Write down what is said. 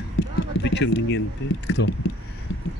Wyciągnięty. Kto?